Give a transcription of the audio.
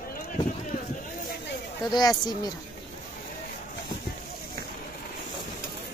Todo es así, mira.